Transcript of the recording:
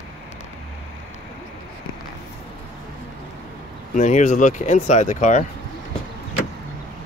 And then here's a look inside the car.